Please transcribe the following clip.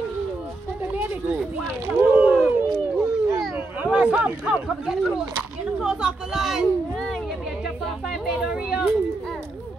Put the baby to sleep. All right, come, come, come, get the clothes. Get the clothes off the line. You better jump off my bed, hurry up.